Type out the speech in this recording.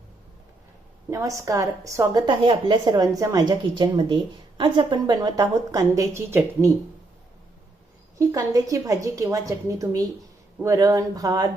नमस्कार, स्वागत आहे आपल्या सर्वांचं माझ्या किचनमध्ये. आज आपण बनवत आहोत कांद्याची चटणी. ही कांद्याची भाजी किंवा चटणी तुम्ही वरण, भात.